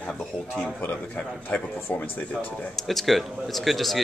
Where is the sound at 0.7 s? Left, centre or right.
Left.